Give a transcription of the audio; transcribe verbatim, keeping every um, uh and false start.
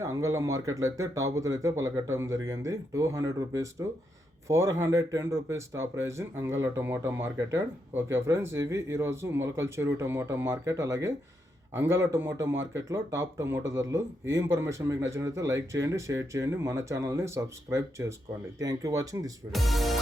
అంగళ్ళ మార్కెట్లో అయితే టాప్ ధర అయితే పలకటం జరిగింది. Two hundred rupees to four hundred ten rupees top price in Angalla tomato market. Okay friends, ఇవి ఈరోజు మొలకల చెరువు టమోటా మార్కెట్ అలాగే అంగళ్ళ టమోటా మార్కెట్లో టాప్ టమోటా ధరలు. ఈ ఇన్ఫర్మేషన్ మీకు నచ్చినట్లయితే లైక్ చేయండి, షేర్ చేయండి, మన ఛానల్ని సబ్స్క్రైబ్ చేసుకోండి. Thank you watching this video.